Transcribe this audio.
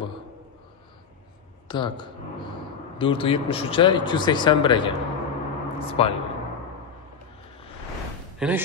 Так. 473 281 ekan. Спальня. Yana.